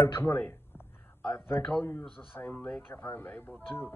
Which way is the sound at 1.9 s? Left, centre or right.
Left.